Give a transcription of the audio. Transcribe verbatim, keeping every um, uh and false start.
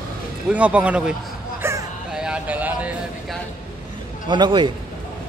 Kuwi ngopo ngono kuwi? Kayak andalane Dika. Ngono kuwi.